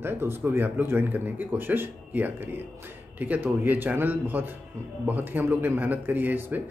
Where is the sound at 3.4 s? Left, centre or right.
Right.